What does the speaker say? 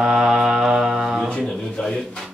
You change a new diet?